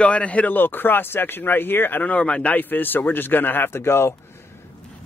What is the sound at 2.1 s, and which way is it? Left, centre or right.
Speech, centre.